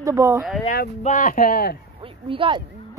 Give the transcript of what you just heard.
The ball. We got.